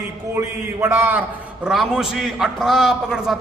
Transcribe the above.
कोळी, वडार, रामोशी, 18 पगड जाती.